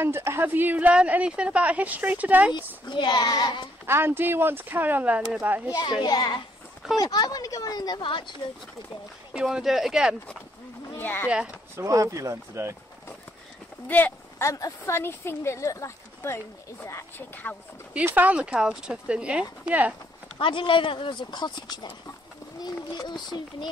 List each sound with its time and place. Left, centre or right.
0.0 s a woman's voice: right
2.5 s a child's voice: left
3.8 s a woman's voice: right
5.7 s a child's voice: left
9.3 s speech: centre
11.0 s speech: left
11.2 s speech: centre
11.7 s speech: right
13.8 s speech: left
14.4 s speech: left
18.0 s speech: right
20.3 s a child's voice: left